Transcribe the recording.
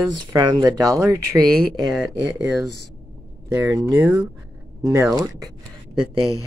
Is from the Dollar Tree, and it is their new milk that they